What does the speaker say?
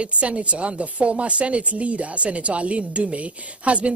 Senator and the former Senate leader, Senator Ali Ndume, has been